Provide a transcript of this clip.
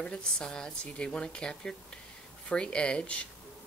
Over to the sides, you do want to cap your free edge.